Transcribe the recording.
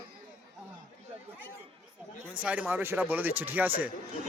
কোন সাইড মারবে সেটা বলে দিচ্ছি, ঠিক আছে?